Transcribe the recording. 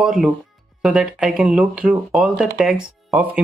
For loop so that I can loop through all the tags of